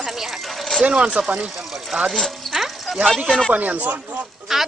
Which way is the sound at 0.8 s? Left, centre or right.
Right.